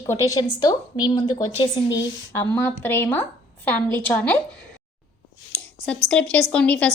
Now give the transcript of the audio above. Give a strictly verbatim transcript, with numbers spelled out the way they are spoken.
కొటేషన్స్తో మీ ముందుకు వచ్చేసింది అమ్మ ప్రేమ family channel. Subscribe చేసుకోండి ఫస్ట్.